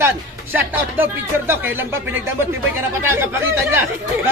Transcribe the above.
Shout out daw, picture daw. Kailan ba pinagdamot ni Boy Karapatan kapangitan niya?